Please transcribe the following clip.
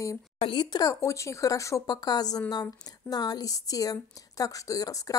Палитра очень хорошо показана на листе, так что и раскраска.